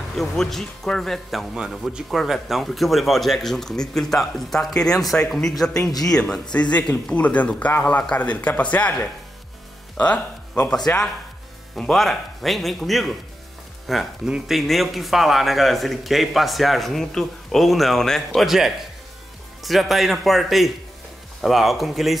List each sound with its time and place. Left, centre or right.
0.2 s speech: centre
11.7 s speech: centre